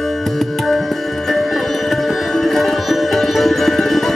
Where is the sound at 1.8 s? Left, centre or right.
Centre.